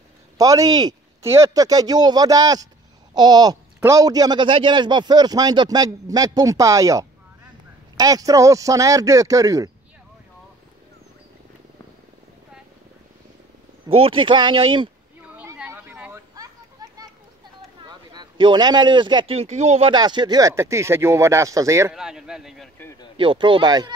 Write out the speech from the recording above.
Pali, ti jöttök egy jó vadászt, a Klaudia meg az egyenesben a First Mindot megpumpálja. Extra hosszan erdő körül. Gurtnik lányaim? Jó, nem előzgetünk, jó vadász, jöhettek ti is egy jó vadászt azért. Jó, próbálj.